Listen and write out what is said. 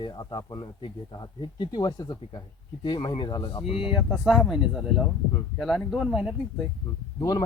आता आपण पीक घेत आहात, हे किती वर्षाचं पीक आहे? किती महिने झालं आपण? ही आता 6 महिने झाले लावून. त्याला आणि 2 महिन्यात निघतंय. 2.